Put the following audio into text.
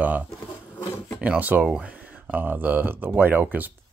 You know, so the white oak is